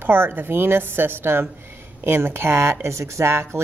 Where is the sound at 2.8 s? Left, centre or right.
Right.